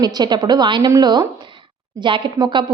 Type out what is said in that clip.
ఇచ్చేటప్పుడు వాయనంలో జాకెట్ ముక్క.